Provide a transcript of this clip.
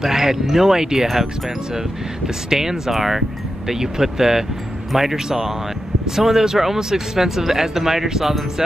But I had no idea how expensive the stands are that you put the miter saw on. Some of those were almost as expensive as the miter saw themselves.